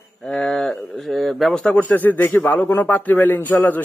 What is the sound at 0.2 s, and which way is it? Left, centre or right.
Speech, centre.